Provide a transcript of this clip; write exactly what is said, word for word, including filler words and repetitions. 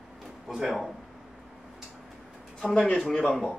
보세요. 삼 단계 정리 방법.